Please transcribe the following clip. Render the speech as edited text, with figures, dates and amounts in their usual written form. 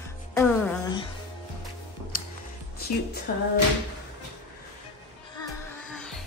Cute tub.